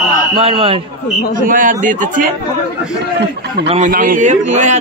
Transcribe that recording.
মার মার, মুয়ে হাত দিতেছে।